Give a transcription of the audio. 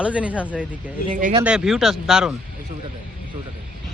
ভালো জিনিস আছে এইদিকে, এখান থেকে ভিউটা দারুণ। এই ছবিটা দেখ, এই ছবিটা দেখ।